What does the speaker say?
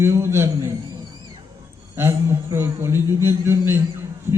দেননি। একমাত্র কলিযুগের জন্যে।